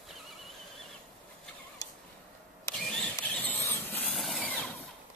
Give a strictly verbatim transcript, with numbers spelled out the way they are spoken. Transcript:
(no speech)